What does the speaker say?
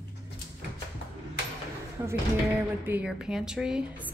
Over here would be your pantry.